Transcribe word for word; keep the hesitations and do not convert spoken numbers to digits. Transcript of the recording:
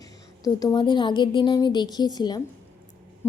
তো তোমাদের আগের দিন আমি দেখিয়েছিলাম।